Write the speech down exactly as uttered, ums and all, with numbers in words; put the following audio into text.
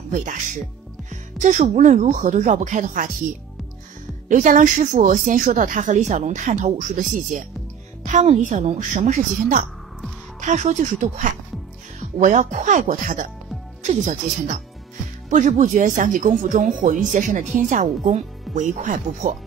位大师，这是无论如何都绕不开的话题。刘家良师傅先说到他和李小龙探讨武术的细节，他问李小龙什么是截拳道，他说就是斗快，我要快过他的，这就叫截拳道。不知不觉想起功夫中火云邪神的天下武功，唯快不破。